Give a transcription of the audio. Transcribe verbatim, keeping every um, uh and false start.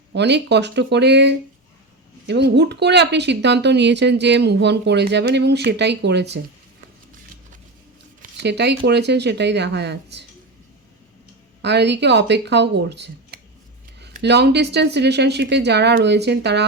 অনেক কষ্ট করে এবং হুট করে আপনি সিদ্ধান্ত নিয়েছেন যে মুভ অন করে যাবেন এবং সেটাই করেছেন, সেটাই করেছেন, সেটাই দেখা যাচ্ছে। আর এদিকে অপেক্ষাও করছে। লং ডিস্টেন্স রিলেশনশিপে যারা রয়েছেন তারা।